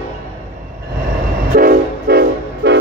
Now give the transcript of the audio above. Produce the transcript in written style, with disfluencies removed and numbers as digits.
(no speech)